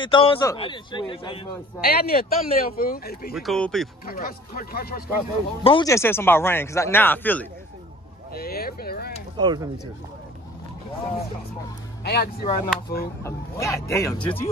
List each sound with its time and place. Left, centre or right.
0.0 s a man's voice: centre
1.8 s speech: left
3.3 s speech: centre
4.0 s speech: left
5.6 s a man's voice: centre
8.4 s speech: left
9.4 s speech: centre
12.0 s speech: left
13.2 s a man's voice: centre